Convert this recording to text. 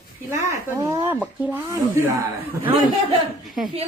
พิล่าตัวนี้ เออบักกีฬา พิลานะ เอา พิ